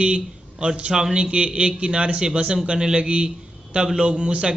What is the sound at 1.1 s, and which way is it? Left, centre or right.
A man's voice, right.